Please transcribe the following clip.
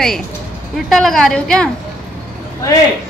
उल्टा लगा रहे हो क्या?